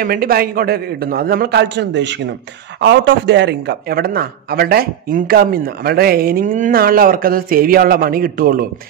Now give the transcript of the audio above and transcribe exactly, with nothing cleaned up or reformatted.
വേണ്ടി ബാങ്കിൽ കൊണ്ട് ഇടുന്നു. അത് നമ്മൾ കളക്ട് ഉദ്ദേശിക്കുന്നു. Out of their income, എവിടെന്നാ? അവരുടെ ഇൻകമ്മിൽ നിന്ന്, അവരുടെ ഏണിങ്ങിൽ നിന്നാണല്ലോ അവർക്കത് സേവ് ചെയ്യാനുള്ള മണി കിട്ടുകയുള്ളൂ.